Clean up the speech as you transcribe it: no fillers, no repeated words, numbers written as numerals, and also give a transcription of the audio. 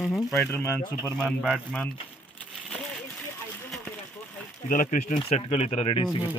Spider Man, Super Man, Bat Man. ಇದೆಲ್ಲ ಕೃಷ್ಣನ್ ಸೆಟ್ಗಳು ಈ ತರ ರೆಡಿ ಸಿಗುತ್ತೆ.